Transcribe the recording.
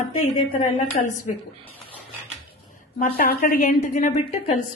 ಮತ್ತೆ ಇದೇ ಥರ ಎಲ್ಲ ಕಲಿಸ್ಬೇಕು. ಮತ್ತೆ ಆ ಕಡೆಗೆ 8 ದಿನ ಬಿಟ್ಟು.